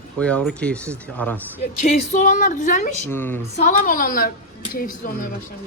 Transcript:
O yavru keyifsiz Arans. Ya, keyifsiz olanlar düzelmiş. Sağlam olanlar keyifsiz olmaya başlamış.